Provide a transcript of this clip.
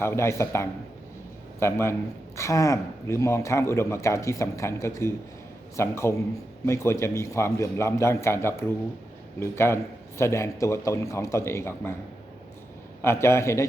เขาได้สตังค์ แต่มันข้ามหรือมองข้ามอุดมการณ์ที่สำคัญก็คือ สังคมไม่ควรจะมีความเหลื่อมล้ำด้านการรับรู้ หรือการแสดงตัวตนของตนเองออกมา อาจจะเห็นได้